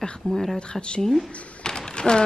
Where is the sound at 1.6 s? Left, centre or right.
Left.